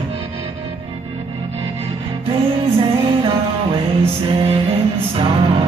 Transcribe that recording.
Things ain't always set in stone.